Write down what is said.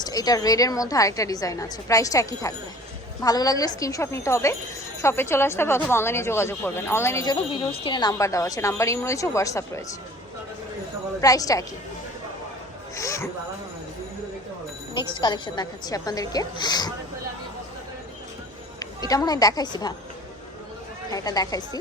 এটা রেডের মধ্যে আরেকটা ডিজাইন আছে, প্রাইসটা একই থাকবে। ভালো লাগলে স্ক্রিনশট নিতে হবে, শপে চলে আসতে হবে অথবা অনলাইনে যোগাযোগ করবেন। অনলাইনের জন্য ভিডিওর স্ক্রিনে নাম্বার দেওয়া আছে, নাম্বার ইম রয়েছে, হোয়াটসঅ্যাপ রয়েছে, প্রাইসটা একই। নেক্সট কালেকশন দেখাচ্ছি আপনাদেরকে। এটা মনে হয় দেখাইছি, হ্যাঁ, এটা দেখাইছি।